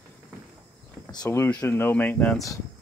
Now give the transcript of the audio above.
Solution, no maintenance.